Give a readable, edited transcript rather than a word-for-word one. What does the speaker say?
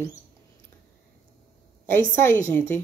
É isso aí, gente.